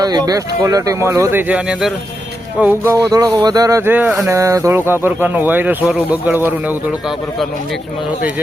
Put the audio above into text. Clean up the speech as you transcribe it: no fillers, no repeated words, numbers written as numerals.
Best quality માલ હોતી છે. આની અંદર પણ ઉગાવો થોડોક વધારે છે અને થોડુંક આ પ્રકારનું વાયરસ વાળું, બગડ વાળું ને એવું થોડુંક આ પ્રકારનું મિક્સમાં હોતી છે.